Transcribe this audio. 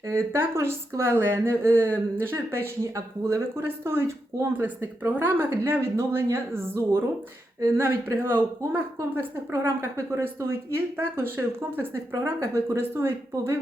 Також сквалени, жир печені акули використовують в комплексних програмах для відновлення зору. Навіть при глаукомах в комплексних програмках використовують, і також в комплексних програмках використовують по